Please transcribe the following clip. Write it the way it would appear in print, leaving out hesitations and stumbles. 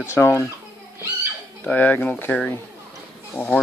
Its own diagonal carry or